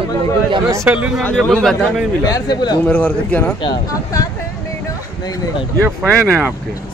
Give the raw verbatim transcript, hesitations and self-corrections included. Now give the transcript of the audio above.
अरे सलीम मैम ये बोलते हमको नहीं मिला। तू मेरे को हरकत किया ना। ये फैन है आपके।